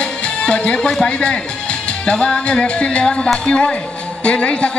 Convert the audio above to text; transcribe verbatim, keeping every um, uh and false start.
તો જે કોઈ ભાઈ બહેન દવા અને વેક્સિન લેવાનું બાકી હોય એ લઈ શકે.